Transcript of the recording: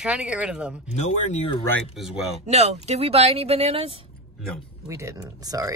Trying to get rid of them. Nowhere near ripe as well. No. Did we buy any bananas? No. We didn't. Sorry.